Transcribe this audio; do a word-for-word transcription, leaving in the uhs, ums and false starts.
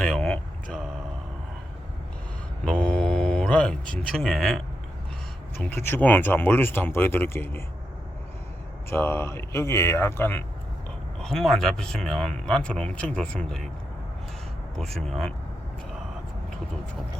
자, 노란 진청에 중투치고는 자, 멀리서도 한번 보여드릴게요. 이게. 자, 여기에 약간 흠만 안 잡혔으면 난초는 엄청 좋습니다. 보시면 자, 중투도 좋고.